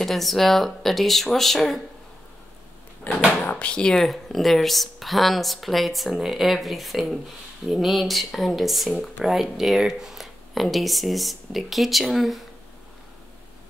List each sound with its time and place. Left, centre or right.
0.0 s speech: centre
3.1 s speech: left
4.0 s speech: centre